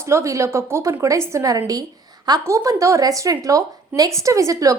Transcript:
లో వీళ్ళు ఒక కూపన్ కూడా ఇస్తున్నారండి. ఆ కూపన్తో రెస్టారెంట్లో నెక్స్ట్ విజిట్లో.